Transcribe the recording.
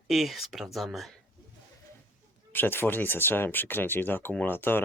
I sprawdzamy przetwornicę. Trzeba ją przykręcić do akumulatora.